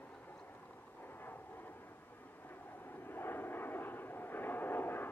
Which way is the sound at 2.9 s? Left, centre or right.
Left.